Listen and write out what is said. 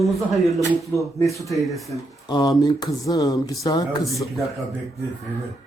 Hayırlı, mutlu, mesut eylesin. Amin kızım, güzel kızım. Ya bir iki dakika bekle seni.